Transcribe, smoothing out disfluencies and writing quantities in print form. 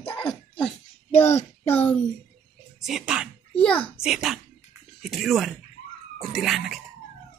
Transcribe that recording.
Datang. Setan. Iya. Setan. Itu di luar. Kuntilanak itu.